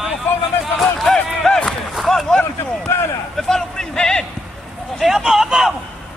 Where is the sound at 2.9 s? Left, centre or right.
Left.